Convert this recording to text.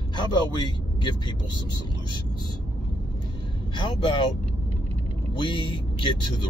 How about we give people some solutions? How about we get to the